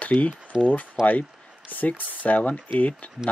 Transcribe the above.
3 4 5 6 7 8 9।